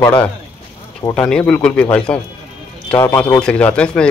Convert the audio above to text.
बड़ा है, छोटा नहीं है बिल्कुल भी भाई साहब। 4-5 रोल सिक जाते हैं इसमें।